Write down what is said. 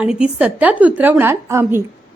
आणि ती सत्यात उतरवणार आम्ही.